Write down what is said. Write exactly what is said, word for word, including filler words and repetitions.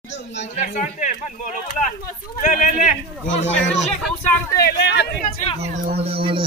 Le sang te man mo lo la le le le le ko sang te le a ting chia. Ole ole ole.